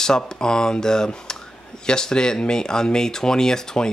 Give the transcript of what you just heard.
Up on the yesterday on May 20th,